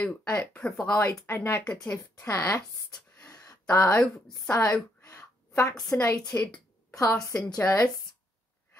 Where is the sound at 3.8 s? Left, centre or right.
Centre.